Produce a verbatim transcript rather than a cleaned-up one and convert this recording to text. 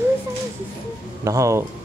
然后。